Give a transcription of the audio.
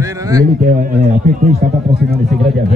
Ele que é a PT está patrocinando esse grande evento.